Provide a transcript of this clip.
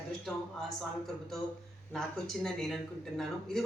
అదృష్టం ఆ స్వామి కృపతో నాకు వచ్చిందని నేను అనుకుంటున్నాను. ఇది.